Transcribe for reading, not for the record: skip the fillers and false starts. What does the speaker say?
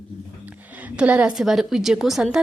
తులారాశి వారు విద్యకు, సంతాన